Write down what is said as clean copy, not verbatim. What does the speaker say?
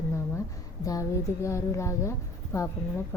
ఉన్నామా? దావీదు గారు లాగా పాపంలో.